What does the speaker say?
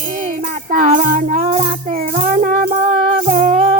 માતા વન રાતે વનમાં.